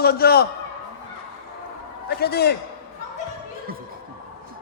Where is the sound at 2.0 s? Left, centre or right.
Left.